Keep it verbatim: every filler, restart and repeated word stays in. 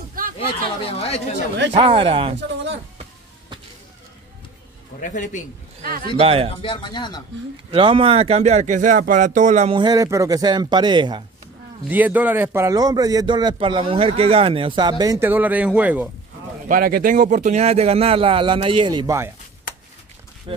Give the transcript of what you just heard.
Échalo, viejo, échalo. Para. Corre, Felipín. Vaya. Cambiar mañana. Lo vamos a cambiar, que sea para todas las mujeres, pero que sea en pareja. diez dólares para el hombre, diez dólares para la mujer que gane. O sea, veinte dólares en juego. Para que tenga oportunidades de ganar la, la Nayeli. Vaya.